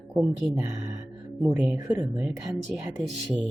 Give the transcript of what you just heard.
공기나 물의 흐름을 감지하듯이.